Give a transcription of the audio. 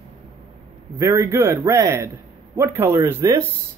Very good, red. What color is this?